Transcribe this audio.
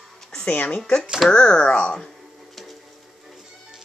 Sammy, good girl.